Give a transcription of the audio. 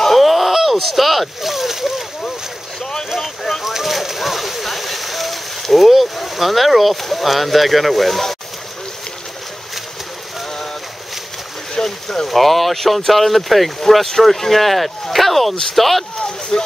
Oh, stud! Oh, and they're off, and they're going to win. Oh, Chantal in the pink, breaststroking ahead. Come on, stud!